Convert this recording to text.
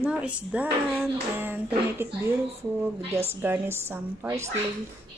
Now it's done, and to make it beautiful, just garnish some parsley.